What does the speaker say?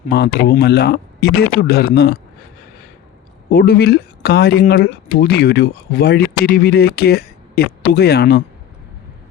മാത്രവുമല്ല, ഇതേ തുടർന്ന് ഒടുവിൽ കാര്യങ്ങൾ പുതിയൊരു വഴിത്തിരിവിലേക്ക് എത്തുകയാണ്.